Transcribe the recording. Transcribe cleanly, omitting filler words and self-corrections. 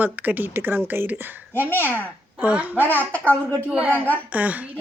கட்டிக்கிட்டு இருக்கிறாங்க கயிறு. ஏமியா வர அத்தை கவுரு கட்டி விடுறாங்க.